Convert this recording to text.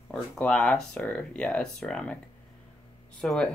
Or glass, or yeah, it's ceramic. So it